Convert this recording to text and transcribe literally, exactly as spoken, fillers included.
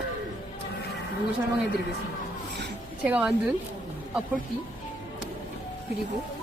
룩을 설명해드리겠습니다. 제가 만든 아폴띠 그리고.